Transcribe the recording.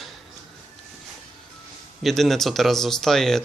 Jedyne, co teraz zostaje,